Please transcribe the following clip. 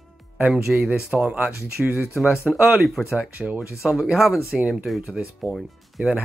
MG this time actually chooses to invest an early Protect Shield, which is something we haven't seen him do to this point. He then